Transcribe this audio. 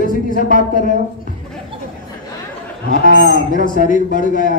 Obesity से बात कर रहे हो? हाँ, मेरा शरीर बढ़ गया।